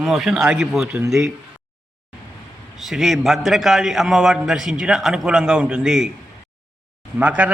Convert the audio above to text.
Motion ఆగిపోతుంది. శ్రీ భద్రకాళి అమ్మవారిని దర్శించిన అనుకూలంగా ఉంటుంది. మకర.